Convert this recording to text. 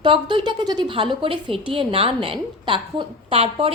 টক দইটাকে যদি ভালো করে ফেটিয়ে না নেন তারপরে।